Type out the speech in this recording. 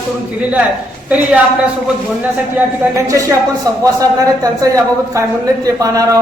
करून केलेले आहे. तरी या आपल्यासोबत बोलण्यासाठी या ठिकाणी त्यांच्याशी आपण संवाद साधणार आहे. त्यांचं याबाबत काय म्हणणं आहे ते पाहणार आहोत.